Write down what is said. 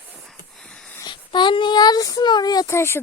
Ben yarısını oraya taşıdım.